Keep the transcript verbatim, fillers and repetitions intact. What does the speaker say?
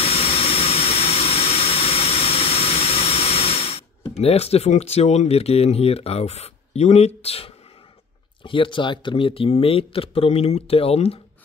Nächste Funktion, wir gehen hier auf Unit. Hier zeigt er mir die Meter pro Minute an.